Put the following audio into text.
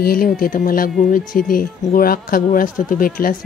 गेले होते तर मला गुळचे ते गुळ, अख्खा गुळ असतो ते भेटलाच.